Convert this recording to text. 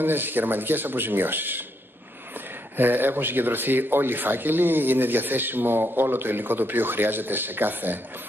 Γερμανικές αποζημιώσεις. Έχουν συγκεντρωθεί όλοι οι φάκελοι, είναι διαθέσιμο όλο το υλικό το οποίο χρειάζεται σε κάθε